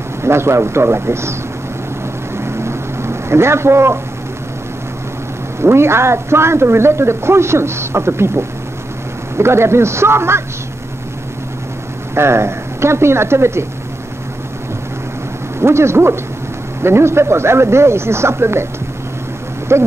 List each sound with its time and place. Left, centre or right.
0.2 s a man's voice: right
2.3 s a sound: right
5.6 s a man's voice: right
12.2 s a man's voice: right
15.6 s a man's voice: right
19.7 s a man's voice: right